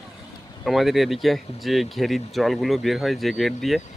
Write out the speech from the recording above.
আমাদের এদিকে যে ঘেরির জলগুলো বের হয় যে গেট দিয়ে,